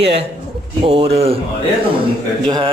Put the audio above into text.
है और जो है।